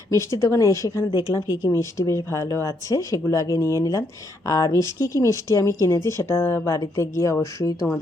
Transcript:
মিষ্টির দোকানে এসে এখানে দেখলাম কী কী মিষ্টি বেশ ভালো আছে, সেগুলো আগে নিয়ে নিলাম। আর কী কী মিষ্টি আমি কিনেছি সেটা বাড়িতে গিয়ে অবশ্যই তোমাদের।